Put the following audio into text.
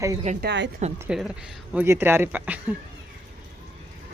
5 ಗಂಟೆ ಆಯ್ತು ಅಂತ ಹೇಳಿದ್ರೆ ಮುಗೀತ್ರಿ ಆರಿಪ.